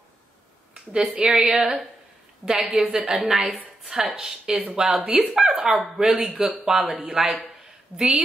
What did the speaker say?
This area, that gives it a nice touch as well. These brows are really good quality. Like, these